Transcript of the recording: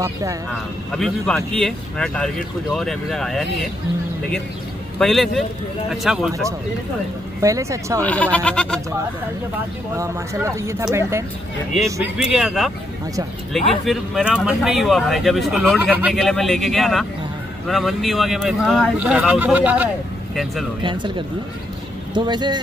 पे आया। हाँ, अभी भी बाकी है, मेरा टारगेट कुछ और है, अभी तक आया नहीं है, लेकिन पहले से अच्छा बोल सकते हैं। पहले से अच्छा हो गया जब आया इस जगह पे। माशाल्लाह। तो ये था बेन 10। ये बिक भी गया था। अच्छा। लेकिन फिर मेरा मन नहीं हुआ भाई, जब इसको लोड करने के लिए मैं लेके गया ना, मेरा मन नहीं हुआ कि मैं इसको चढ़ाऊँ, तो कैंसिल हो गया। कैंसिल कर दिया। तो वैसे।